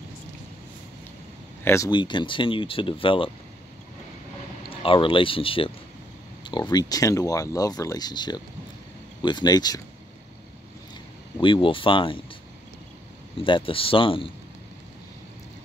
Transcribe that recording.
As we continue to develop our relationship or rekindle our love relationship with nature, we will find that the sun